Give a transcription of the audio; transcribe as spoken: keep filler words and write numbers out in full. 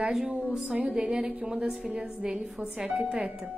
O sonho dele era que uma das filhas dele fosse arquiteta.